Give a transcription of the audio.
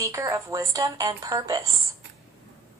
Seeker of wisdom and purpose.